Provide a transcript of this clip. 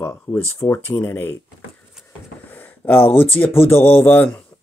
who is 14-8. Lucia Pudilova.